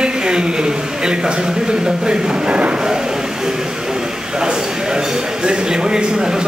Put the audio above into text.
El estacionamiento que está enfrente. Les voy a decir una cosa.